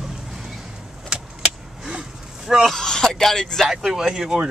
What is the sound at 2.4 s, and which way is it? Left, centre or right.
Speech, centre.